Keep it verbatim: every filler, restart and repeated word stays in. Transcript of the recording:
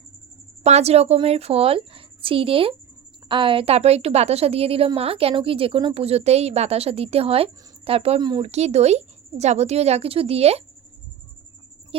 পাঁচ রকমের ফল, চিড়ে, আর তারপর একটু বাতাসা দিয়ে দিল মা, কেন কি যে কোনো পুজোতেই বাতাসা দিতে হয়। তারপর মুরকি, দই, যাবতীয় যা কিছু দিয়ে।